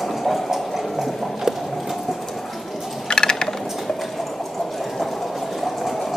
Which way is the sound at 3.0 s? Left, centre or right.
Centre.